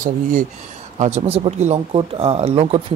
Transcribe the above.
अभी ये German shepherd की लॉन्ग कोट।